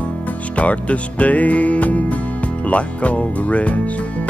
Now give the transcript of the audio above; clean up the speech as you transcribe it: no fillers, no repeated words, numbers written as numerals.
Start this day like all the rest.